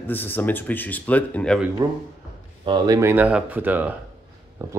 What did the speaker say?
This is a Mitsubishi split in every room. They may not have put the